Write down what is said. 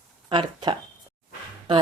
ಅರ್ಥ.